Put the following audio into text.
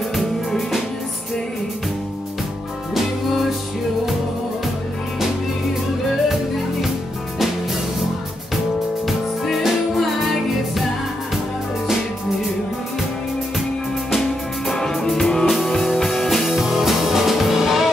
Every mistake we will surely be learning. Still my guitar is gently weeping.